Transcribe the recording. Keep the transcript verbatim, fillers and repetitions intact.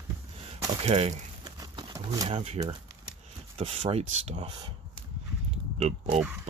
Okay, what do we have here? The Fright stuff.